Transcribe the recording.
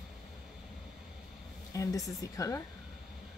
And this is the color.